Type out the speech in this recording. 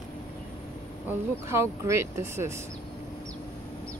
Oh, look how great this is.